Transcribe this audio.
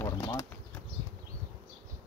Format.